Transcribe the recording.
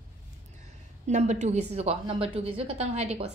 ꯅꯝꯕꯔ 2ꯒꯤꯁꯤꯁꯨꯀꯣ, ꯅꯝꯕꯔ 2ꯒꯤꯁꯨ ꯈꯤꯇꯪ ꯍꯥꯏꯗꯤꯀꯣ꯫